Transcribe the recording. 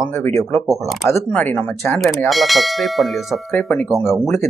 வாங்க வீடியோக்குள்ள போகலாம். அதுக்கு முன்னாடி நம்ம சேனலை யாரெல்லாம் சப்ஸ்கிரைப் பண்ணலையோ சப்ஸ்கிரைப் பண்ணிக்கோங்க. உங்களுக்கு